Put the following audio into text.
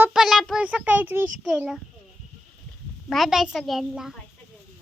पप्पाला आपण सकाळीच विश केलं. बाय बाय सगळ्यांना.